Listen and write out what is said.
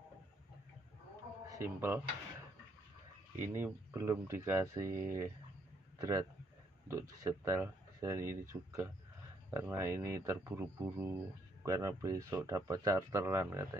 Simple. Ini belum dikasih drat untuk disetel, dan ini juga karena ini terburu-buru karena besok dapat charteran katanya.